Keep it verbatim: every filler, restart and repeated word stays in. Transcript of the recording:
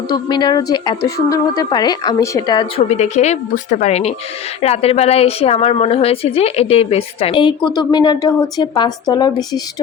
কুতুব মিনারও যে এত সুন্দর হতে পারে, আমি সেটা ছবি দেখে বুঝতে পারিনি। রাতের বেলায় এসে আমার মনে হয়েছে যে এটাই বেস্ট টাইম। এই কুতুব মিনারটা হচ্ছে পাঁচতলার বিশিষ্ট।